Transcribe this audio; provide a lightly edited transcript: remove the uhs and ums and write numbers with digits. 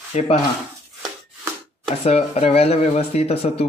हे पहा, असं रव्याला व्यवस्थित असं तूप.